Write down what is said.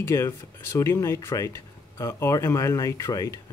Give sodium nitrite or amyl nitrite.